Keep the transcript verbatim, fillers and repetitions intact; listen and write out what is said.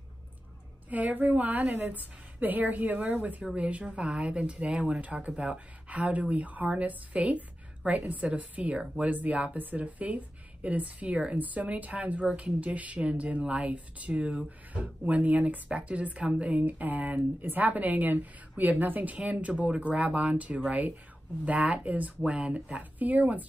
Hey everyone, and it's the Hair Healer with your Raise Your Vibe, and today I want to talk about how do we harness faith, right, instead of fear. What is the opposite of faith? It is fear. And so many times we're conditioned in life to when the unexpected is coming and is happening and we have nothing tangible to grab onto, right? That is when that fear wants